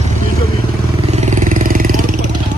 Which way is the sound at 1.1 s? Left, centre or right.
Centre.